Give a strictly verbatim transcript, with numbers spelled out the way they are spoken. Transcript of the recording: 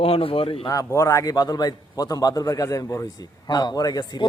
না, বর আগে বাদল ভাই, প্রথম বাদল ভাইয়ের কাছে আমি বড় হয়েছি, তারপরে গেছি।